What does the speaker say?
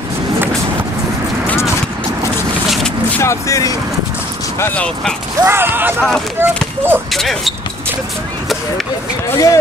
Chop City. Hello. Okay.